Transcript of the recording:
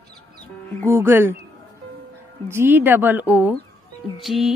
Google, GOOGLE।